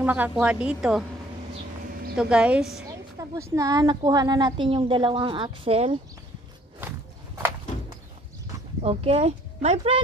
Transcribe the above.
Makakuha dito. Ito guys. Tapos na, nakuha na natin yung dalawang axle. Okay. My friend.